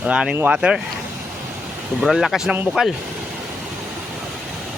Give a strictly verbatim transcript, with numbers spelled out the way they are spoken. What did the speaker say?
Running water. Sobrang lakas ng bukal.